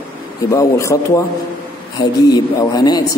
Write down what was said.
يبقى أول خطوة هجيب أو هنأتي.